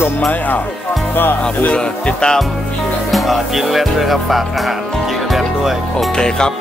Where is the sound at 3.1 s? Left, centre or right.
Centre.